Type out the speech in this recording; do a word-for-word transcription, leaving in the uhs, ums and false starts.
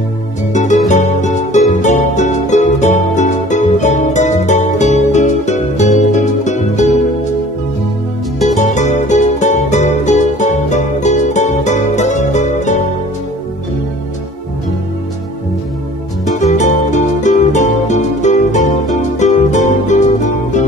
(no speech)